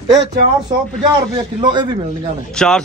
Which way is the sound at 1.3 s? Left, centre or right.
Centre.